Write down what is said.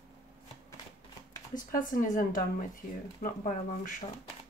This person isn't done with you, not by a long shot.